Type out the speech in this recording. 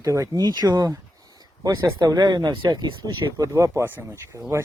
Нічого. Ось оставляю на всякий случай по два пасиночка. Бачите?